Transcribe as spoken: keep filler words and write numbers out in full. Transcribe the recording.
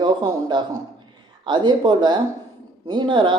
யோகம் உண்டாகும். அதே போல் மீன.